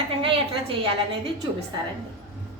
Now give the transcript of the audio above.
రకంగా ఎట్లా చేయాలనేది చూపిస్తారండి.